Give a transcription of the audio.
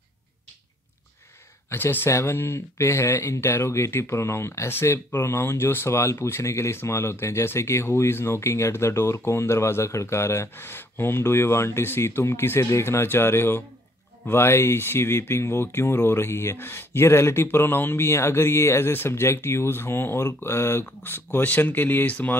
अच्छा, 7 पे है इंटेरोगेटिव प्रोनाउन। ऐसे प्रोनाउन जो सवाल पूछने के लिए इस्तेमाल होते हैं, जैसे कि who is knocking at the door, कौन दरवाज़ा खड़का रहा है। Whom do you want to see, तुम किसे देखना चाह रहे हो। Why is she weeping, वो क्यों रो रही है। ये रिलेटिव प्रोनाउन भी हैं। अगर ये as a subject use हों और क्वेश्चन के लिए इस्तेमाल।